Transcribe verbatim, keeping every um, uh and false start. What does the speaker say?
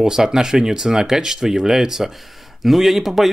Соотношению цена-качество является, ну, я не побоюсь